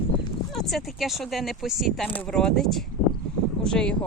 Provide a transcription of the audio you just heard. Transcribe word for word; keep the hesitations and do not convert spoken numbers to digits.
Ну, це таке, що де не посій, там і вродить. Уже його.